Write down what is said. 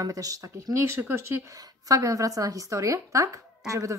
Mamy też takich mniejszych gości. Fabian wraca na historię, tak? Tak. Żeby